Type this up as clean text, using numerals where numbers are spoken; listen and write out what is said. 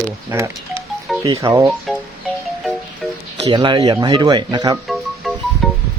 นะครับ พี่เขา เขียนรายละเอียดมาให้ด้วยนะครับ